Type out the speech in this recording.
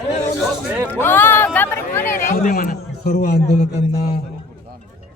सर्व आंदोलकांना.